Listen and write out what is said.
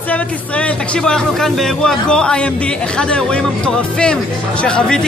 צוות ישראל, תקשיבו, אנחנו כאן באירוע Go IMD, אחד האירועים המטורפים שחוויתי.